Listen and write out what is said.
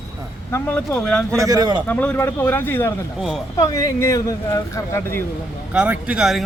നമ്മൾ പ്രോഗ്രാം നമ്മൾ ഒരുപാട് പ്രോഗ്രാം ചെയ്തായിരുന്നല്ലോ. അപ്പൊ അങ്ങനെ എങ്ങനെയായിരുന്നു കറക്റ്റായിട്ട് ചെയ്തത്? കറക്റ്റ് കാര്യങ്ങൾ.